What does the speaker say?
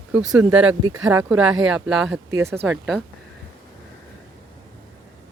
खूप सुंदर, अगदी खराखुरा आहे आपला हत्ती असंच वाटतं.